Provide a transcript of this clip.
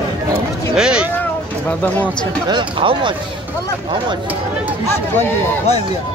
Hey, বাদামও আছে। How much? How much? 1 riyal.